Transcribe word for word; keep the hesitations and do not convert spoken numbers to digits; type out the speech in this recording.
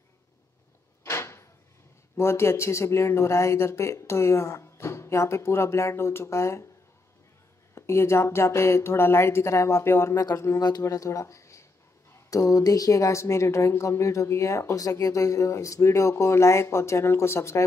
बहुत ही अच्छे से ब्लेंड हो रहा है इधर पे। तो यहाँ यहाँ पे पूरा ब्लेंड हो चुका है। ये जहाँ जहाँ पे थोड़ा लाइट दिख रहा है वहाँ पे और मैं कर लूँगा थोड़ा थोड़ा। तो देखिएगा इस मेरी ड्राइंग कंप्लीट हो गई है। हो सके तो इस वीडियो को लाइक और चैनल को सब्सक्राइब।